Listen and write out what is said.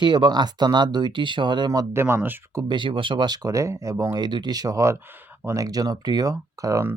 এবং আস্তানা দুইটি শহরের মধ্যে মানুষ খুব বেশি বসবাস করে এবং এই দুটি শহর অনেক জনপ্রিয়, কারণ।